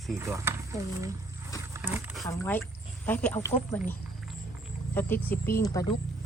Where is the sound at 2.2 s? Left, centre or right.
Centre.